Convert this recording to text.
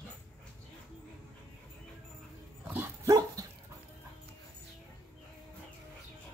(no speech)